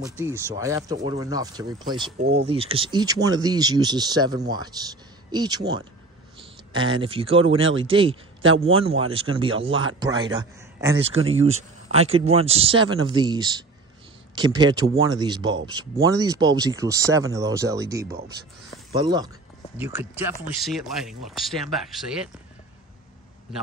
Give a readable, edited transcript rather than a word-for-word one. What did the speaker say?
With these, so I have to order enough to replace all these, because each one of these uses 7 watts. Each one. And if you go to an LED, that 1 watt is going to be a lot brighter, and it's going to use, I could run 7 of these compared to one of these bulbs. One of these bulbs equals 7 of those LED bulbs. But look, you could definitely see it lighting. Look, stand back. See it? Now,